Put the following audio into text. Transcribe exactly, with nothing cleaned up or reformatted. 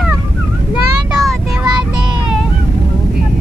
Land होने वाले।